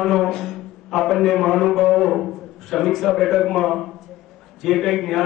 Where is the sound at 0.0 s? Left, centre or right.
Centre.